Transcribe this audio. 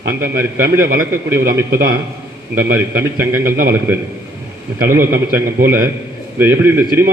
அந்த மாதிரி தமிழை வளர்க்கக்கூடிய ஒரு அமைப்பு தான் இந்த மாதிரி தமிழ்ச் சங்கங்கள் தான் வளர்க்குது. இந்த கடலூர் தமிழ்ச்சங்கம் போல இந்த எப்படி இந்த சினிமா.